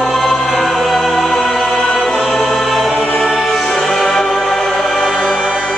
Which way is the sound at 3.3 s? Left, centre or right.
Centre.